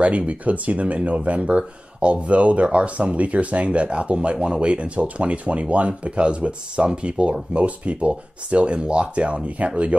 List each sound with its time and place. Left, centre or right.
0.0 s speech: right